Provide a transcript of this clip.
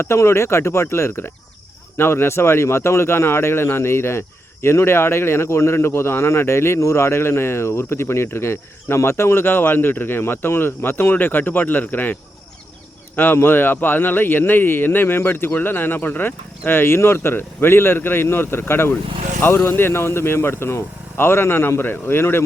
மற்றவங்களுடைய கட்டுப்பாட்டில் இருக்கிறேன். நான் ஒரு நெசவாளி, மற்றவங்களுக்கான ஆடைகளை நான் நெய்கிறேன். என்னுடைய ஆடைகள் எனக்கு 1 2 போதும். ஆனால் நான் டெய்லி 100 ஆடைகளை நான் உற்பத்தி பண்ணிகிட்ருக்கேன். நான் மற்றவங்களுக்காக வாழ்ந்துக்கிட்டு இருக்கேன், மற்றவங்களுடைய கட்டுப்பாட்டில் இருக்கிறேன். அப்போ அதனால் என்னை மேம்படுத்தி கொள்ள நான் என்ன பண்ணுறேன், இன்னொருத்தர் வெளியில் இருக்கிற இன்னொருத்தர் கடவுள், அவர் வந்து என்னை வந்து மேம்படுத்தணும், அவரை நான் நம்புகிறேன். என்னுடைய.